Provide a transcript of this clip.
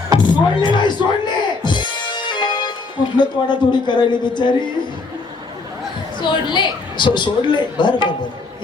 सोडले नाही, सोडले. कुठलं तोडा तोडी करायली बिचारी. सोडले. सोडले, बर बर बर.